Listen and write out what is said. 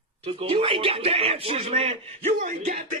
You ain't got the answers, man. You ain't got the